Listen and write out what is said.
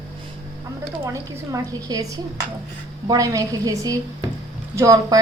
আমরা তো অনেক কিছু মাখিয়ে খেয়েছি, বড়াই মেখে খেয়েছি, জলপাই।